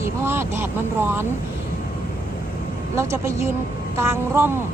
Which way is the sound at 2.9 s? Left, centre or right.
Centre.